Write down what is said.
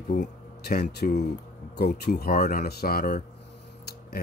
People tend to go too hard on the solder.